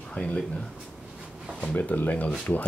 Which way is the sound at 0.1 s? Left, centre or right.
Left.